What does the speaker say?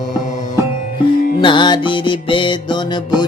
নারীর বেদন।